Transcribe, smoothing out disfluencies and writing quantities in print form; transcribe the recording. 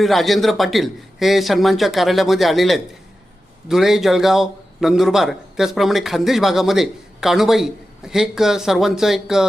राजेंद्र पाटील हे सन्मानच्या कार्यालयामध्ये आलेले आहेत. धुळे, जळगाव, नंदुरबार त्याचप्रमाणे खानदेश भागामध्ये कानुबाई हे एक सर्वांचं एक.